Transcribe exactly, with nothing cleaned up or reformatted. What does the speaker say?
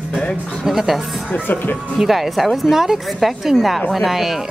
Look at this. It's okay. You guys, I was not expecting that when I